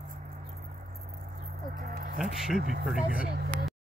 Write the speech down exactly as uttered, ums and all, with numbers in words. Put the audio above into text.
Okay. That should be pretty good. That's good.